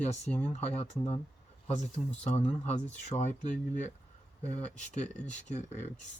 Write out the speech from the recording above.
Asiye'nin hayatından, Hz. Musa'nın, Hz. Şuayb'le ilgili işte ilişki.